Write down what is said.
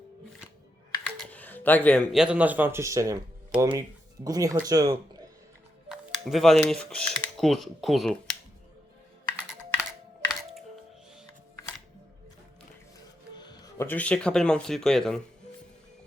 Tak wiem, ja to nazywam czyszczeniem, bo mi głównie chodzi o wywalenie w kurzu. Oczywiście kabel mam tylko jeden.